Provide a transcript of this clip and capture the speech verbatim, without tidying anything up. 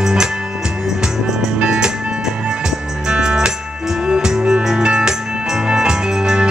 (no speech)